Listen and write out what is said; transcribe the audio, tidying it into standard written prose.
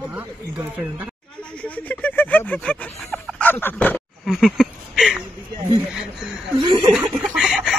Girlfriend.